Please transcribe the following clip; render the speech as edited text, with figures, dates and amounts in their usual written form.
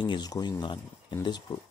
Is going on in this.